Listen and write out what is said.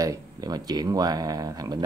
để mà chuyển qua thằng bên.